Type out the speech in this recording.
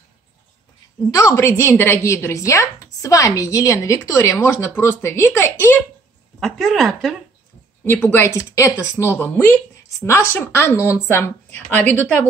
Добрый день, дорогие друзья! С вами Елена Виктория, можно просто Вика и оператор. Не пугайтесь, это снова мы с нашим анонсом. А ввиду того,